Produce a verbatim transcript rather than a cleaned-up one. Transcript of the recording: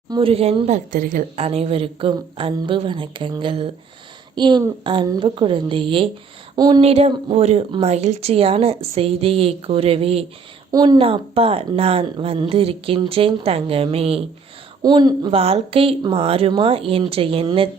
முருகன் பக்தர்கள் அனைவருக்கும் அன்பு வணக்கங்கள். என் அன்பு குழந்தையே, உன்னிடம் ஒரு மகிழ்ச்சியான செய்தியை கூறவே உன் அப்பா நான் வந்திருக்கின்றேன் தங்கமே. உன் வாழ்க்கை மாறுமா என்ற எண்ண.